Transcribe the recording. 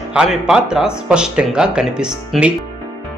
ఆమె పాత్ర స్పష్టంగా కనిపిస్తుంది.